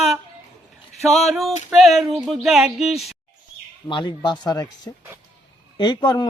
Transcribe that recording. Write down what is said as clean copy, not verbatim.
স্বরূপে রূপ ত্যাগী। মালিক বাসা রাখছে এই কর্ম।